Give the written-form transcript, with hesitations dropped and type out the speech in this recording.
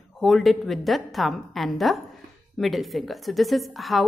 Hold it with the thumb and the middle finger. So this is how